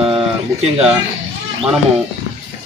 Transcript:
ముఖ్యంగా మనము.